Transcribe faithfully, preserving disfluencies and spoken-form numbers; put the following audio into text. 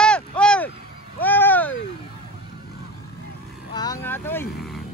Oy! Oy! Angat, oy.